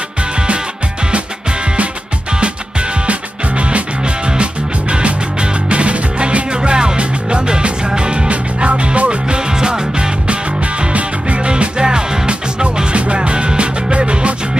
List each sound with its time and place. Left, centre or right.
2.4 s music: right
9.5 s music: centre
10.2 s music: right